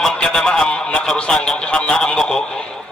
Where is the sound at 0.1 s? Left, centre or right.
Centre.